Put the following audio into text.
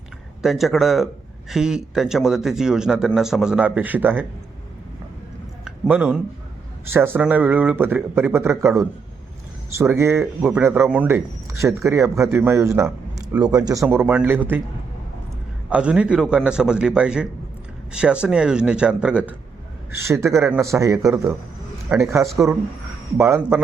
त्यांच्याकडं ही त्यांच्या मदतीची योजना त्यांना समजणं अपेक्षित आहे. म्हणून शासनानं वेळोवेळी परिपत्रक काढून स्वर्गीय गोपीनाथराव मुंडे शेतकरी अपघात विमा योजना लोकांच्या समोर मांडली होती. अजूनही ती लोकांना समजली पाहिजे. शासन या योजनेच्या अंतर्गत शेतकऱ्यांना सहाय्य करतं आणि खास करून बाळंतपणा.